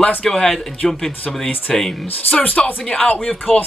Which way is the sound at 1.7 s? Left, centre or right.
Centre.